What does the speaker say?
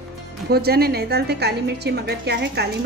बहुत जने नहीं डालते काली मिर्ची, मगर क्या है काली।